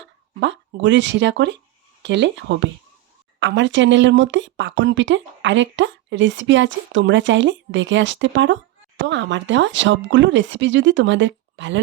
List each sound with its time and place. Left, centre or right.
0.3 s speech: right